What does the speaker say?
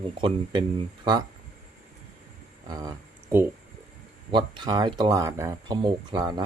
มงคลเป็นพระ กุ วัดท้ายตลาดนะพระโมคคัลลานะ